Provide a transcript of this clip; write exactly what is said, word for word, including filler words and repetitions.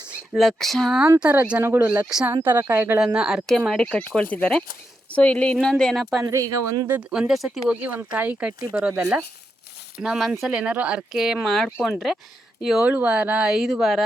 ಲಕ್ಷಾಂತರ ಜನಗಳು ಲಕ್ಷಾಂತರ ಕಾಯಿಗಳನ್ನು ಹರಕೆ ಮಾಡಿ ಕಟ್ಕೊಳ್ತಿದ್ದಾರೆ. ಸೊ ಇಲ್ಲಿ ಇನ್ನೊಂದು ಏನಪ್ಪ ಅಂದರೆ, ಈಗ ಒಂದು ಒಂದೇ ಸತಿ ಹೋಗಿ ಒಂದು ಕಾಯಿ ಕಟ್ಟಿ ಬರೋದಲ್ಲ, ನಾವು ಮನಸ್ಸಲ್ಲಿ ಏನಾದ್ರು ಹರಕೆ ಮಾಡಿಕೊಂಡ್ರೆ ಏಳು ವಾರ, ಐದು ವಾರ.